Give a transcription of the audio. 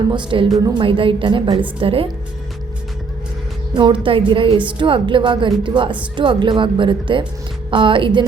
Almost ಎಲ್ಲರೂ ಮೈದಾ ಹಿಟ್ಟನ್ನೇ ಬಳಸ್ತಾರೆ. ನೋಡ್ತಾ ಇದ್ದೀರಾ, ಎಷ್ಟು ಅಗಲವಾಗಿ ಅರಿತೀವೋ ಅಷ್ಟು ಅಗಲವಾಗಿ ಬರುತ್ತೆ. ಇದನ್ನು.